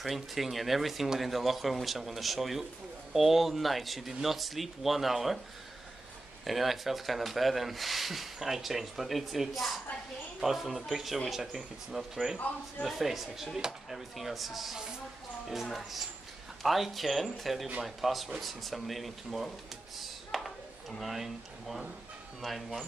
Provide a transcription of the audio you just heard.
Printing and everything within the locker room, which I'm going to show you all night. She did not sleep 1 hour, and then I felt kind of bad and I changed. But it's apart from the picture, which I think it's not great, the face actually, everything else is nice. I can tell you my password since I'm leaving tomorrow. It's 9191.